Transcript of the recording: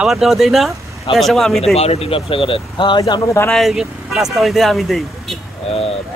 খাবার দাবার দেই না, এসব আমি দেই। পাউরুটির ব্যবসা করেন? হ্যাঁ, ওই যে আমাকে থানায় নাস্তা পানি দেয়, আমি দেই।